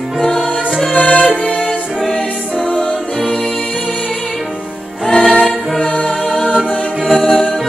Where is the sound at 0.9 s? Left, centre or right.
Left.